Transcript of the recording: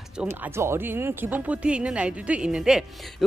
좀 아주 어린 기본 포트에 있는 아이들도 있는데.